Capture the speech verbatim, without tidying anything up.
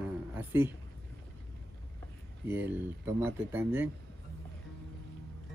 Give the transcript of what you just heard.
Así. Y el tomate también.